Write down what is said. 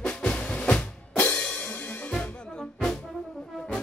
(no speech)